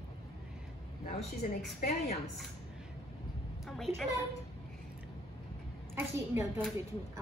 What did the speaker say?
Now she's an experience. Oh wait. Actually, no, don't do it to me.